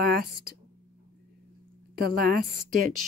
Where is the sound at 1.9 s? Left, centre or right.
Right.